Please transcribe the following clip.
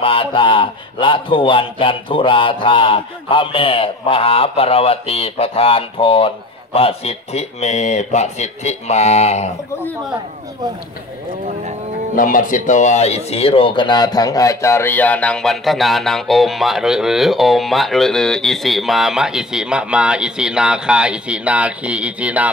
มาตาละทุวันจันทุราธาพระแม่มหาปรวตีประทานพรประสิทธิเมประสิทธิมา นมัสสิตวาอิสีโรกนาถังอาจาริยานังวันทนานังโอมมะหรือโอมมะหรืออิสิมามะอิสิมะมาอิสินาคาอิสินาคีอิสินา